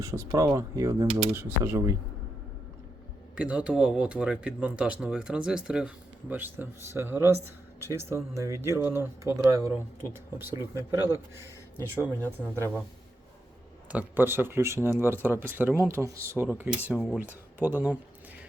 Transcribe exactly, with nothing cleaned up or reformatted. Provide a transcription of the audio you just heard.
Що справа, і один залишився живий. Підготував отвори під монтаж нових транзисторів. Бачите, все гаразд, чисто, не відірвано по драйверу. Тут абсолютний порядок, нічого міняти не треба. Так, перше включення інвертора після ремонту, сорок вісім вольт подано.